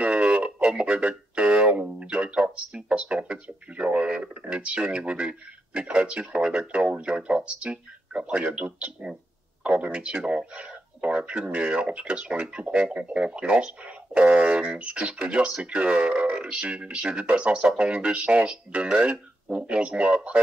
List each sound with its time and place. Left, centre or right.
0.0 s speech: right